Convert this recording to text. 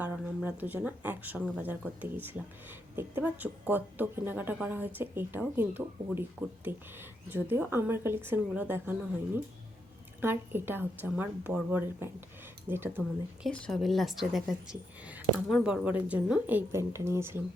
কারণ আমরা দুজনে একসঙ্গে বাজার করতে গিয়েছিলাম। দেখতে পাচ্ছ কত কেনাকাটা করা হয়েছে। এটাও কিন্তু ওরই কুর্তি, যদিও আমার কালেকশানগুলো দেখানো হয়নি। আর এটা হচ্ছে আমার বরবরের প্যান্ট, যেটা তোমাদেরকে সবের লাস্টে দেখাচ্ছি। আমার বরবরের জন্য এই প্যান্টটা নিয়েছিলাম।